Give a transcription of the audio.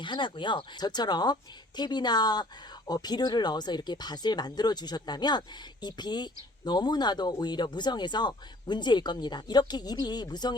하나고요. 저처럼 퇴비나 비료를 넣어서 이렇게 밭을 만들어 주셨다면 잎이 너무나도 오히려 무성해서 문제일 겁니다. 이렇게 잎이 무성해.